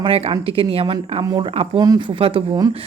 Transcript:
আমার এক আন্টিকে নিয়ে, আমার আম্মুর আপন ফুফাতো বোন।